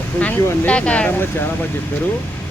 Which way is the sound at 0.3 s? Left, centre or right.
Left.